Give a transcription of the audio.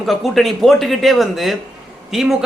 கூட்டணி போட்டுக்கிட்டே வந்து திமுக.